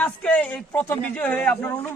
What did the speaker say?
আজকে এই প্রথম বিজয় হয়ে আপনার অনুভূতি?